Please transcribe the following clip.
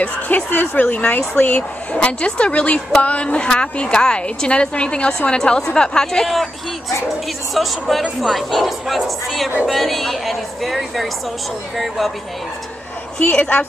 Kisses really nicely, and just a really fun, happy guy. Jeanette, is there anything else you want to tell us about Patrick? You know, he's a social butterfly. He just wants to see everybody, and he's very, very social and very well behaved. He is absolutely.